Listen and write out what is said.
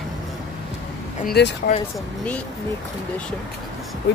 And this car is in neat, neat condition. We